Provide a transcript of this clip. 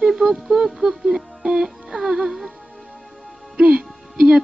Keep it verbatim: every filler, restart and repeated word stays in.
Beaucoup, Courtney. Ah. Mais il y a